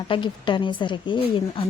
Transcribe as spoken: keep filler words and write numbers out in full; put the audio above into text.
Gift అనేసరికి.